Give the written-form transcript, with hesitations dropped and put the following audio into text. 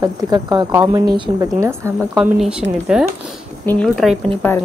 கத்திரிக்காய் காம்பினேஷன் பார்த்திங்கன்னா செம்ம காம்பினேஷன் இது. நீங்களும் ட்ரை பண்ணி பாருங்கள்.